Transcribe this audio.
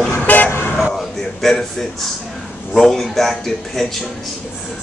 Rolling back their benefits, rolling back their pensions.